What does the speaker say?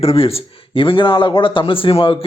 Tributes இவங்கனால கூட தமிழ் சினிமாவுக்கு.